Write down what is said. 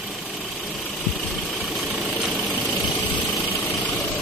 (no speech)